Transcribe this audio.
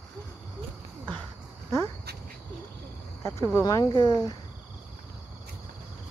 Ha? Tapi bermangga.